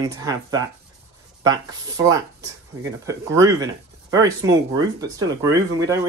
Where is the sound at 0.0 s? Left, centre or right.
Centre.